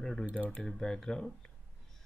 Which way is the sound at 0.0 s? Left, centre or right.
Centre.